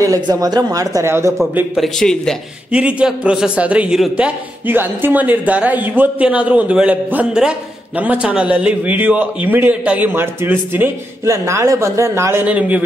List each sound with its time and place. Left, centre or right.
0.0 s speech: right
1.0 s a man's voice: right
1.8 s a man's voice: centre
2.7 s a man's voice: centre
11.2 s a man's voice: right
12.4 s a man's voice: centre